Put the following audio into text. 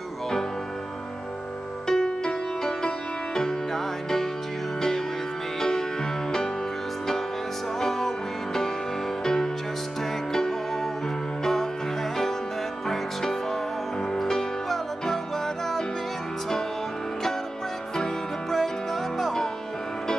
All. And I need you here with me, 'cause love is all we need. Just take a hold of the hand that breaks your fall. Well, I know what I've been told. Gotta break free to break the mold.